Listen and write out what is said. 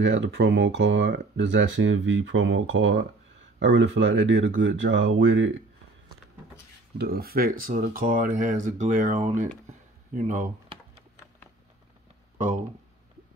We have the promo card, the Zacian V promo card. I really feel like they did a good job with it. The effects of the card, it has a glare on it, you know. Oh.